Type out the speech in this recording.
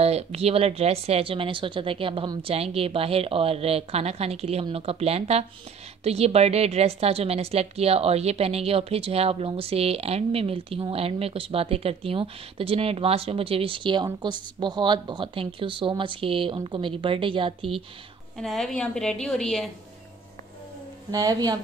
ये वाला ड्रेस है जो मैंने सोचा था कि अब हम जाएंगे बाहर और खाना खाने के लिए हम लोग का प्लान था, तो ये बर्थडे ड्रेस था जो मैंने सेलेक्ट किया और ये पहनेंगे। और फिर जो है आप लोगों से एंड में मिलती हूँ, एंड में कुछ बातें करती हूँ। तो जिन्होंने एडवांस में मुझे विश किया उनको बहुत बहुत thank you so much कि उनको मेरी बर्थडे याद थी। अनाया भी यहाँ पे रेडी हो रही है, अनाया भी यहाँ।